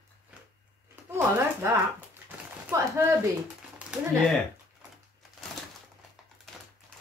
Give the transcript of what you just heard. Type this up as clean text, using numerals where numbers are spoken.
Oh, I like that. Quite herby, isn't it? Yeah.